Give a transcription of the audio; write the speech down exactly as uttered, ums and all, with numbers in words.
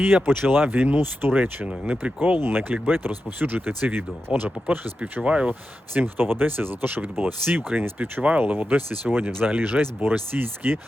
Росія почала війну з Туреччиною. Не прикол, не клікбейт, розповсюджуйте це відео. Отже, по-перше, співчуваю всім, хто в Одесі, за те, що відбулося. Всій Україні співчуваю, але в Одесі сьогодні взагалі жесть, бо російські.